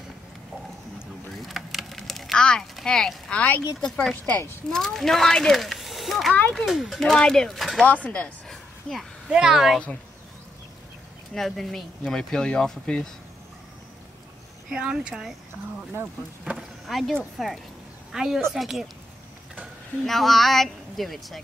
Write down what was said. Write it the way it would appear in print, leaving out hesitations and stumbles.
Hey, I get the first taste. No. No, I do. No, I do. No, I do. Lawson does. Yeah. Here, Then I. Lawson. No, then me. You want me to peel you off a piece? Here, I'm gonna try it. Oh, no, Bruce. I do it first. I do it second. No, I do it second.